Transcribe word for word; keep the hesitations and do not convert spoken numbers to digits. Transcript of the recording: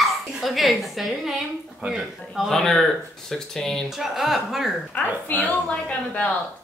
Okay, say your name. Hunter. Hunter, sixteen. Shut up, Hunter. I feel like I'm about.